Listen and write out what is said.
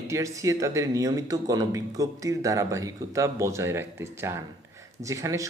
বিটিআরসিএ তাদের নিয়মিত গণবিজ্ঞপ্তির ধারাবাহিকতা বজায় রাখতে চান, যেখানে।